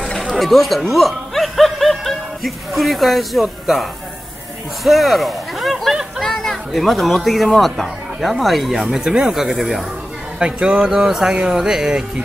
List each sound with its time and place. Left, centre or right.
0.3 s speech: centre
6.2 s speech: centre
10.4 s speech: right